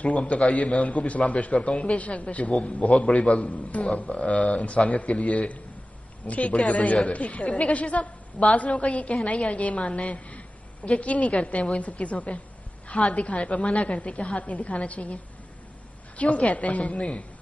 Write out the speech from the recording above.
Through हम तक आई है, मैं उनको भी सलाम पेश करता हूँ कि वो बहुत बड़ी बात इंसानियत के लिए उनकी बड़ी जद्दोजहद है। इब्ने कशीर साहब, बाज़ लोगों का ये कहना या ये मानना है, यकीन नहीं करते हैं वो इन सब चीज़ों पे, हाथ दिखाने पर मना करते हैं कि हाथ नहीं दिखाना चाहिए, क्यों कहते हैं? नहीं।